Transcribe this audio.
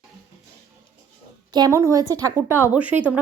কেমন হয়েছে ঠাকুরটা অবশ্যই তোমরা।